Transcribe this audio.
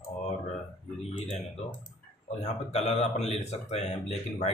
और ये रहने दो। और यहाँ पे कलर अपन ले सकते हैं, black and white.